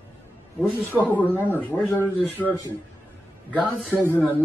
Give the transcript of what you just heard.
Where's the scroll of remembrance? Where's their destruction? God sends an